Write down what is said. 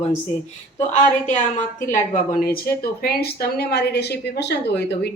બનશે. તો આ રીતે આ માપથી લાડવા બને છે. તો ફ્રેન્ડ્સ, તમને મારી રેસીપી પસંદ હોય તો.